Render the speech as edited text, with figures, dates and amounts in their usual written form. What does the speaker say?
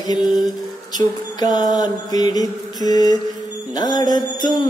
சுக்கான் பிடித்து நடத்தும்.